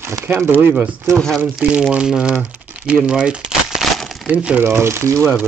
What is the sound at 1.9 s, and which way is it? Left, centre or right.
Speech, centre.